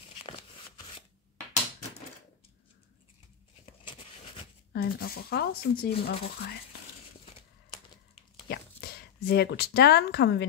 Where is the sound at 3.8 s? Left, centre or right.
Left.